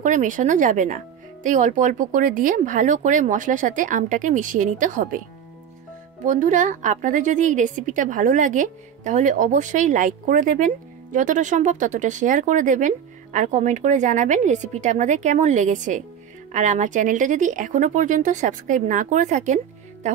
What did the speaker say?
করে মেশানো যাবে না, তাই অল্প অল্প করে দিয়ে ভালো করে মশলার সাথে আমটাকে মিশিয়ে নিতে হবে। বন্ধুরা, আপনাদের যদি এই রেসিপিটা ভালো লাগে তাহলে অবশ্যই লাইক করে দেবেন, যতটা সম্ভব ততটা শেয়ার করে দেবেন, আর কমেন্ট করে জানাবেন রেসিপিটা আপনাদের কেমন লেগেছে। আর আমার চ্যানেলটা যদি এখনও পর্যন্ত সাবস্ক্রাইব না করে থাকেন।